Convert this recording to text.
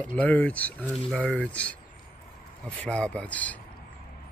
Loads and loads of flower buds.